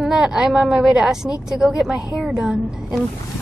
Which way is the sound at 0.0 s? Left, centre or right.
Centre.